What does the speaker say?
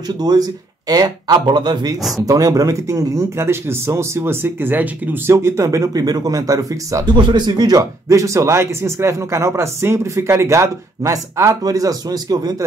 12 é a bola da vez. Então lembrando que tem link na descrição se você quiser adquirir o seu e também no primeiro comentário fixado. Se gostou desse vídeo, ó, deixa o seu like, se inscreve no canal para sempre ficar ligado nas atualizações que eu venho trazer.